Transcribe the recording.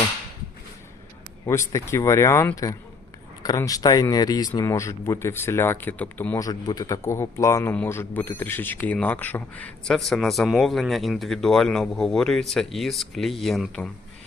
Ось такі варіанти. Кронштейни різні можуть бути всілякі, тобто можуть бути такого плану, можуть бути трішечки інакшого. Це все на замовлення індивідуально обговорюється із клієнтом.